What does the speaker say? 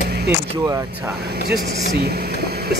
Enjoy our time, just to see the